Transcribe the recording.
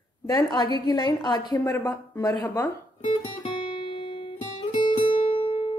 Then आगे की line आंखें मरहबा।